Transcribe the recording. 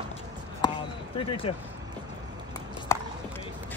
3-3-2.